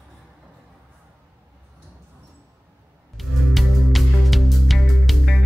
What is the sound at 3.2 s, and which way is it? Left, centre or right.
Music, centre.